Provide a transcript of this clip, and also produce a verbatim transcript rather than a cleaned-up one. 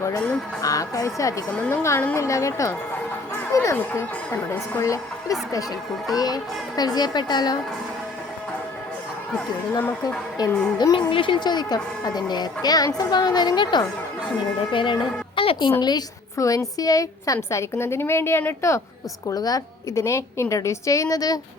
ഇപ്പോഴൊന്നും ആ കാഴ്ച അധികമൊന്നും കാണുന്നില്ല കേട്ടോ. ഇനി നമുക്ക് നമ്മുടെ സ്കൂളിലെ ഒരു സ്പെഷ്യൽ കുട്ടിയെ പരിചയപ്പെട്ടാലോ? കുട്ടിയോട് നമുക്ക് എന്തും ഇംഗ്ലീഷിൽ ചോദിക്കാം, അതിന്റെയൊക്കെ ആൻസർ പറഞ്ഞു തരും കേട്ടോ. നിങ്ങളുടെ പേരാണ് അല്ല. ഇംഗ്ലീഷ് ഫ്ലുവൻസിയായി സംസാരിക്കുന്നതിന് വേണ്ടിയാണ് കേട്ടോ സ്കൂളുകാർ ഇതിനെ ഇൻട്രൊഡ്യൂസ് ചെയ്യുന്നത്.